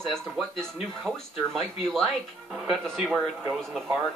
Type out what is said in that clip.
As to what this new coaster might be like. Got to see where it goes in the park.